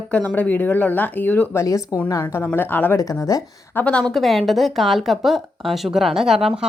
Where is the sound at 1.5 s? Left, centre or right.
Left.